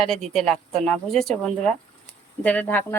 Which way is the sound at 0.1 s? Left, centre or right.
Centre.